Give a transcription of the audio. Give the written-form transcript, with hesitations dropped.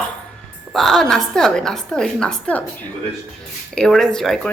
বা নাচতে হবে, নাচতে হবে, একটু নাচতে হবে। এভারেস্ট জয় করে।